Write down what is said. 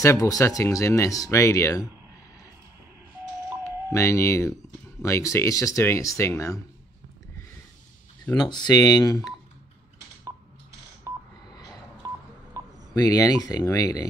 Several settings in this radio menu. Well, you can see it's just doing its thing now. So we're not seeing really anything, really.